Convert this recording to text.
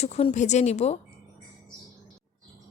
কিছুক্ষণ ভেজে নিব।